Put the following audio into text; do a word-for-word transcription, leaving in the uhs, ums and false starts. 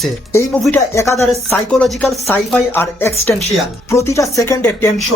এই মুভিটা একাধারে psychological, sci fi আর এক্সিস্টেনশিয়াল। প্রতিটা সেকেন্ডে টেনশন।